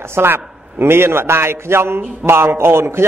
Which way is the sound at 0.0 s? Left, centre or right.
Right.